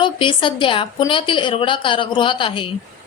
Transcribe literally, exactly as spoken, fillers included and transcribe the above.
आरोपी सध्या पुण्यातील येरवडा कारागृहात आहे.